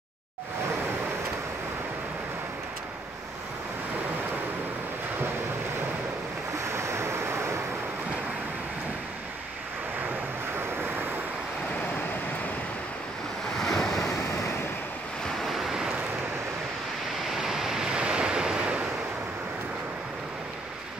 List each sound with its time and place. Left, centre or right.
6.5 s waves: right
13.6 s waves: centre
15.2 s waves: centre
17.3 s waves: centre